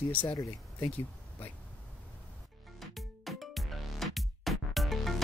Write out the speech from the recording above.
See you Saturday. Thank you. Bye.